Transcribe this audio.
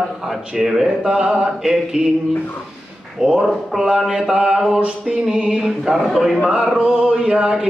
HB eta Ekin. Hor Planeta Agostini, kartoi marroiak.